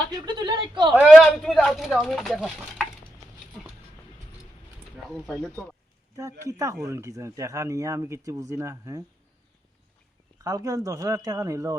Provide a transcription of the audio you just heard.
একটু তুলে রাখো। ওই, ওই, আমি, তুমি যাও, তুমি যাও, আমি দেখো। এখন পাইলে তো। তা কিতা করইন কি জানি, টেকা নিয়া আমি কিচ্ছু বুঝি না, হ্যাঁ? কালকে 10,000 টেকা নিল।